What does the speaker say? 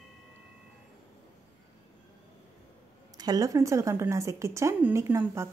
Hello friends, welcome to Nasi kitchen. இன்றைக்கி நம்ம பார்க்க